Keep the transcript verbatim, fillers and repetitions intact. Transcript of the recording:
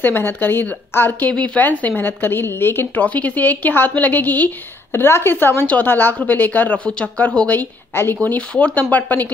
से मेहनत करी, आरकेवी फैंस ने मेहनत करी, लेकिन ट्रॉफी किसी एक के हाथ में लगेगी। राखी सावंत चौदह लाख रुपए लेकर रफू चक्कर हो गई। एली गोनी फोर्थ नंबर पर निकले।